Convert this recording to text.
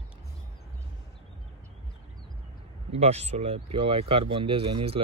Baš su lepi, ovaj karbon dizajn izgleda.